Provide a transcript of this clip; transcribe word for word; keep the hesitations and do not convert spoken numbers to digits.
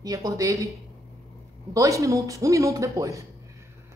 E acordei ele dois minutos, um minuto depois.